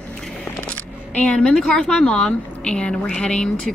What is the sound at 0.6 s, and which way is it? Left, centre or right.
A woman's voice, centre.